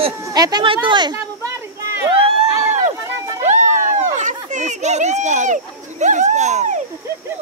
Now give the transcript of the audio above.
Eh, tengok itu, eh. Rizka, Rizka. Sini, Rizka.